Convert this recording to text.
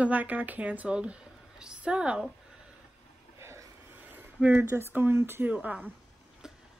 So that got canceled. So we're just going to